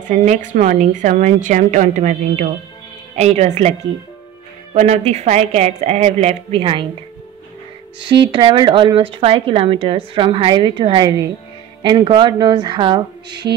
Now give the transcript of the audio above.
And next morning someone jumped onto my window, and it was Lucky, one of the 5 cats I have left behind. She traveled almost 5 kilometers from highway to highway, and God knows how she